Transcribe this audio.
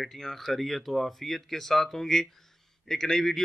बेटियां खैरियत व आफ़ियत के साथ होंगे। एक नई वीडियो।